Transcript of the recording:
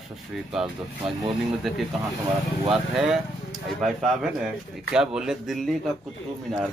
सत श्री अकाल दोस्तों, आज मॉर्निंग में देखिए कहाँ से हमारा शुरुआत है। ये भाई साहब है ना, ये क्या बोले, दिल्ली का कुतुब मीनार।